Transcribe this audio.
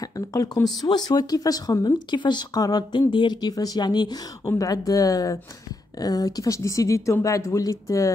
نقول لكم سوا سوا كيفاش خممت، كيفاش قررت ندير، كيفاش يعني ومن بعد كيفاش décidé ت ومن بعد وليت.